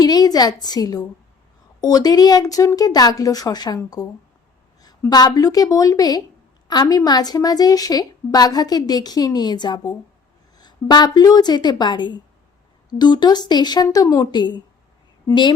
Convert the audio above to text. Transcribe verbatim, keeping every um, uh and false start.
ফিরেই যাচ্ছিল। ওদেরই একজনকে ডাকল শশাঙ্ক। বাবলুকে বলবে আমি মাঝে মাঝে এসে বাঘাকে দেখিয়ে নিয়ে যাব। বাবলুও যেতে পারে, দুটো স্টেশন তো মোটে। নেমে।